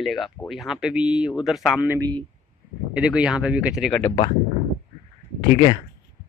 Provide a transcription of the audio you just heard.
मिलेगा आपको। यहाँ पे भी, उधर सामने भी, ये देखो यहाँ पे भी कचरे का डब्बा, ठीक है।